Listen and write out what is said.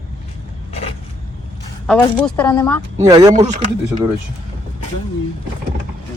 А у вас бустера нема? Ні, я можу скотитися, до речі. Та ні.